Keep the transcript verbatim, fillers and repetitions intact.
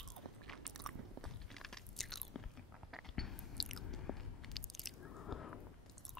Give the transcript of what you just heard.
(no speech)